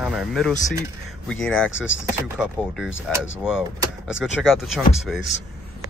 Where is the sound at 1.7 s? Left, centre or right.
Left.